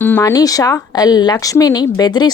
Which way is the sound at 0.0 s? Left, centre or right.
Centre.